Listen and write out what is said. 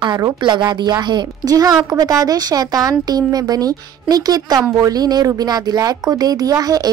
आरोप लगा दिया है। जी हां, आपको बता दें, शैतान टीम में बनी निकित तंबोली ने रुबीना दिलैक को दे दिया है।